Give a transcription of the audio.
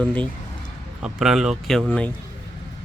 ఉంది. అప్రాన్లు ఓకే ఉన్నాయి.